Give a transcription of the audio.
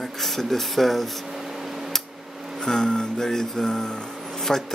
X that says there is a